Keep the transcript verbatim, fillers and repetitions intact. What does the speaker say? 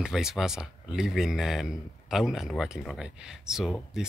Vice versa, live in um, town and work in Rongai. So this.